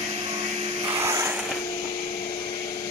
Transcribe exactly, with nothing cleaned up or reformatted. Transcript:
(no speech)